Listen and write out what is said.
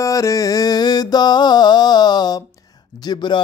کردا۔